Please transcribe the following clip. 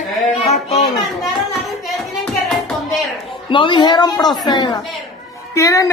A todos. Mandaron la luz, ustedes tienen que responder. No dijeron proceda. Tienen.